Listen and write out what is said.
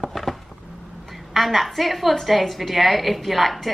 And that's it for today's video. If you liked it,